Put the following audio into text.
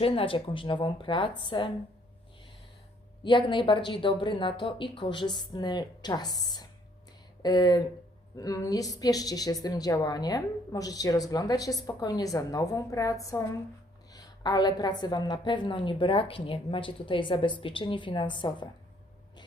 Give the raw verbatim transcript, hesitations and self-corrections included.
Jakąś nową pracę. Jak najbardziej dobry na to i korzystny czas. Nie spieszcie się z tym działaniem, możecie rozglądać się spokojnie za nową pracą, ale pracy Wam na pewno nie braknie. Macie tutaj zabezpieczenie finansowe.